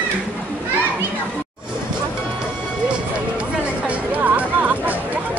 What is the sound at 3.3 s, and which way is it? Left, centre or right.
Music, centre.